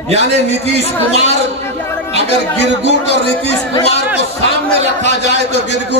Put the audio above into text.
यानी नीतीश कुमार, अगर गिरगुट और नीतीश कुमार को सामने रखा जाए तो गिरगुट।